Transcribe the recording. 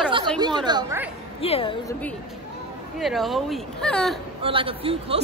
Like a week ago, right? Yeah, it was a week. Yeah, the whole week. Huh. Or like a few close.